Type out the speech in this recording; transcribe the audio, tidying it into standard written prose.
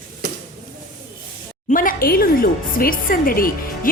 మన ఏలూరులో స్వీట్స్ సందడి.